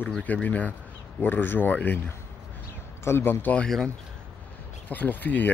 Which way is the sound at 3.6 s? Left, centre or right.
Centre.